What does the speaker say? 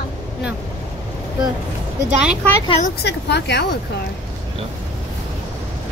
No. The Dyna car kind of looks like a Park Hour car. Yeah.